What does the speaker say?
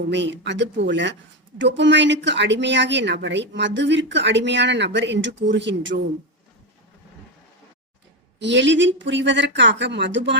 அதுபோல டோபமைனுக்கு அடிமையாகிய நபரை மதுவிற்கு அடிமையான நபர் என்று கூறுகின்றோம். எளிதில் புரிவதற்காக மதுபான.